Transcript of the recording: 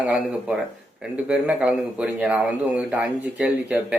கலந்துக்க போகிறேன். ரெண்டு பேருமே கலந்துக்க போறீங்க. நான் வந்து உங்ககிட்ட 5 கேள்வி கேட்பேன்.